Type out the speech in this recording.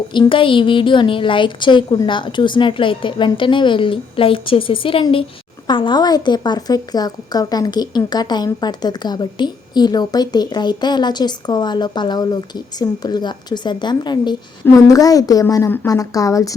ఇంకా ఈ వీడియోని లైక్ చేయకుండా చూసినట్లయితే వెంటనే వెళ్ళి లైక్ చేసేసి రండి. పలావ్ అయితే పర్ఫెక్ట్గా కుక్ అవటానికి ఇంకా టైం పడుతుంది కాబట్టి ఈ లోపైతే రైతా ఎలా చేసుకోవాలో పలావ్లోకి సింపుల్గా చూసేద్దాం రండి. ముందుగా అయితే మనం మనకు కావాల్సిన